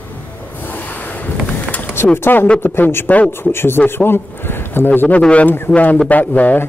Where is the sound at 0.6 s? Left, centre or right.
Left.